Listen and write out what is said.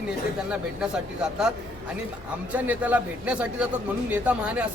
नेते त्यांना भेटण्यासाठी जातात आणि आमच्या नेत्याला भेटण्यासाठी जातात म्हणून नेता महान आहे.